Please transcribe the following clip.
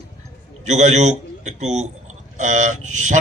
যোগাযোগ একটু।